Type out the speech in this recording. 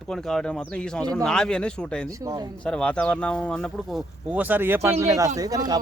పెట్టుకొని కావడం మాత్రం ఈ సంవత్సరం నావి అనేది షూట్ అయింది. సరే, వాతావరణం అన్నప్పుడు ఒక్కోసారి ఏ పంటలనే కాస్తాయి, కానీ.